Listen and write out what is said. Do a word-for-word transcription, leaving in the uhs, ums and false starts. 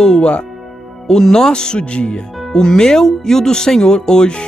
O nosso dia, o meu e o do Senhor hoje.